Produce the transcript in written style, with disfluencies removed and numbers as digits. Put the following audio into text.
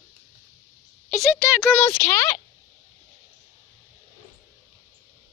Isn't that Grandma's cat?